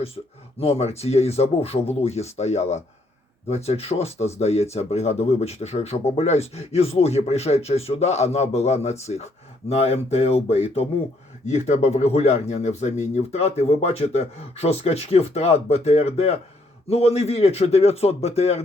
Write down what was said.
Щось номер цієї забув, що в Лугі стояла. 26-та, здається, бригада. Вибачте, що якщо помиляюсь, із Луги, прийшедши сюди, вона була на МТЛБ. І тому їх треба в регулярні, а не в замінні втрати. Ви бачите, що скачки втрат БТРД, ну, вони вірять, що 900 БТР.